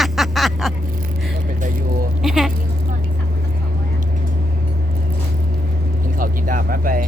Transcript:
ก็เป็นตาอยู่ กินข้าวกินน้ำมาไป